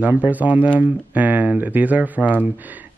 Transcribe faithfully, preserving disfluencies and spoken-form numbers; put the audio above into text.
Numbers on them, and these are from